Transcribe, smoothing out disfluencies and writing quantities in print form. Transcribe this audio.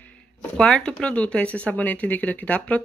Quarto produto é esse sabonete líquido aqui da